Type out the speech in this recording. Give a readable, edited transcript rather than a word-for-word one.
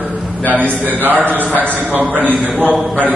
That is the largest taxi company in the world, but